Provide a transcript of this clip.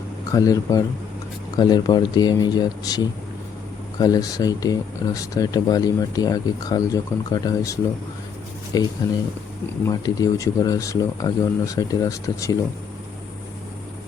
খালের পাড় দিয়ে আমি যাচ্ছি। খালের সাইডে রাস্তা, এটা বালি মাটি। আগে খাল যখন কাটা হয়েছিল এইখানে মাটি দিয়ে উঁচু করা হয়েছিল, আগে অন্য সাইডে রাস্তা ছিল।